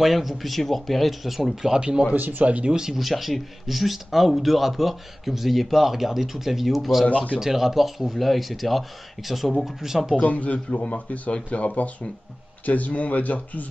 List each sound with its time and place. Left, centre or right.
0.0 s speech: centre
1.7 s speech: right
2.1 s speech: right
2.7 s speech: centre
3.0 s speech: centre
10.2 s speech: left